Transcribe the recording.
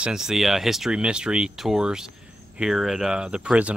Since the history mystery tours here at the prison.